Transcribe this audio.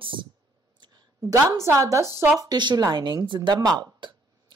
Gums are the soft tissue linings in the mouth.